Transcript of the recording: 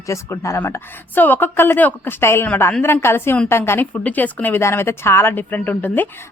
చేసుకుంటున్నారు అనమాట. సో ఒక్కొక్కరిదే ఒక్కొక్క స్టైల్ అనమాట. అందరం కలిసి ఉంటాం కానీ ఫుడ్ చేసుకునే విధానం అయితే చాలా డిఫరెంట్ ఉంటుంది.